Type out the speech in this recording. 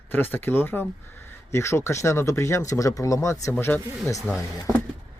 300 кг. Якщо качне на добрій ямці, може проламатися, може, ну, не знаю я.